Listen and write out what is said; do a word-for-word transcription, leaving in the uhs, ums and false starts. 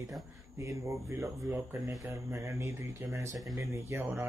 था, लेकिन वो व्लॉग करने का मैंने नहीं दिल किया, मैंने सेकंड डे नहीं किया। और।